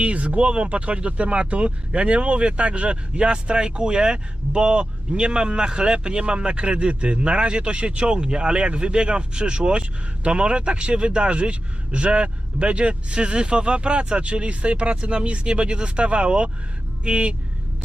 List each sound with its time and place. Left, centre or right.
0.0 s speech: right